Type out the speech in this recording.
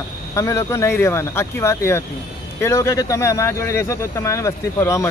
અમે લોકો નહીં રહેવાના. આખી વાત એ હતી. એ લોકો કહે કે તમે અમારા જોડે રહેશો તો તમારે વસ્તી ફરવા મળશે.